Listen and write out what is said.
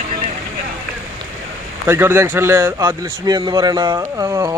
തൈക്കാട് ജംഗ്ഷനിലെ ആദിലക്ഷ്മി എന്ന് പറയുന്ന.